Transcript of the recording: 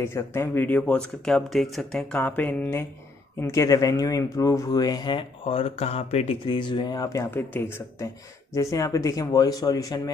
देख सकते हैं। वीडियो पॉज करके आप देख सकते हैं कहाँ पे इनके रेवेन्यू इम्प्रूव हुए हैं और कहाँ पे डिक्रीज़ हुए हैं, आप यहाँ पे देख सकते हैं। जैसे यहाँ पे देखें वॉइस सॉल्यूशन में।